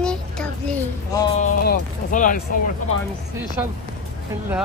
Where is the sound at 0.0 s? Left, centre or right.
Centre.